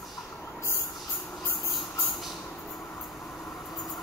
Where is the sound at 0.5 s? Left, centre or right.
Left.